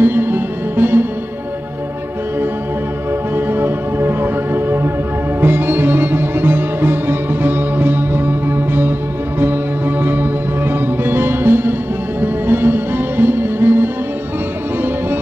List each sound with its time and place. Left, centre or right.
0.0 s music: right
3.3 s music: right